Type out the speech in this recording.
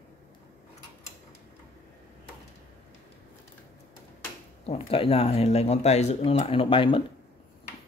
Các bạn cậy ra thì lấy ngón tay giữ nó lại, nó bay mất.